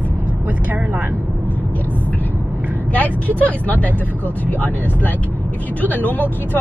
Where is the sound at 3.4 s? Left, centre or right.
Left.